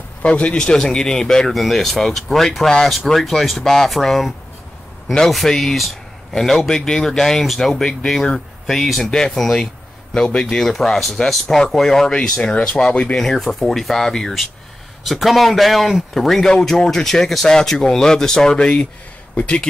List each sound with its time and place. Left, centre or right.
0.2 s a man's voice: left; by 4.3 s centre
5.5 s a man's voice: centre
7.7 s a man's voice: centre
9.1 s a man's voice: centre
13.1 s a man's voice: centre; by 19.6 s left